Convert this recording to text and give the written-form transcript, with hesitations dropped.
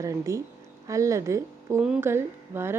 கரண்டி அல்லது புண்கள் வர.